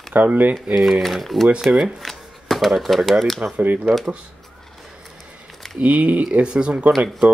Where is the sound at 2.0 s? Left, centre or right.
Centre.